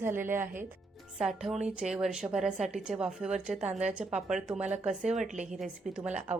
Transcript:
झालेले आहेत. साठवणीचे वर्षभरासाठीचे वाफेवरचे तांदळाचे पापड तुम्हाला कसे वाटले? ही रेसिपी तुम्हाला